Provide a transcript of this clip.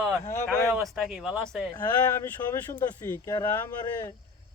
কামের হ্যাঁ ভাই। অবস্থা কি, ভালো আছে? হ্যাঁ, আমি সবই শুনতাছি। কেরা আমারে।